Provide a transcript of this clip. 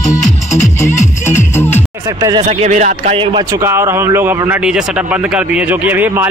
देख सकते हैं जैसा कि अभी रात का 1 बज चुका है और हम लोग अपना डीजे सेटअप बंद कर दिए, जो कि अभी।